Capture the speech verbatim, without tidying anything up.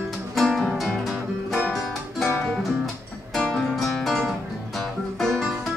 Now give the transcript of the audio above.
(no speech)